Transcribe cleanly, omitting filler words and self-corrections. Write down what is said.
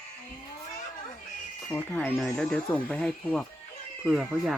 ขอถ่ายหน่อยแล้วเดี๋ยวส่งไปให้พวกเผื่อเขาอยาก